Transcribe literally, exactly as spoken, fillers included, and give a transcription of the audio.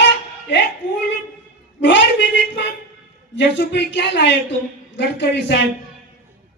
એ પુલ દોઢ મિનિટમાં. જસુભાઈ, ક્યાં લાયે તુમ ગડકરી સાહેબ?